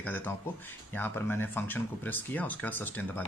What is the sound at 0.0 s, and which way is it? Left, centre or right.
Speech, centre.